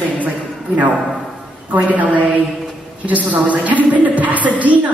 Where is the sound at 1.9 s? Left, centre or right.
Right.